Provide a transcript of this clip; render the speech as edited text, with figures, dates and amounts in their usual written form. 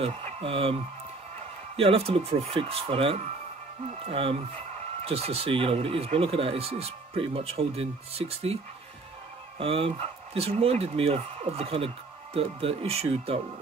Yeah, I'll have to look for a fix for that, just to see, you know, what it is. But look at that, it's pretty much holding 60. This reminded me of the kind of the issue that